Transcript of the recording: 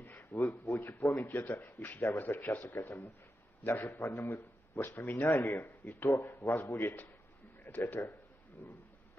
Вы будете помнить это и всегда возвращаться к этому. Даже по одному воспоминанию, и то у вас будет это.